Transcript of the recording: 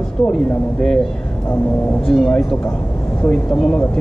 ストーリーなので、純愛とかそういったものが。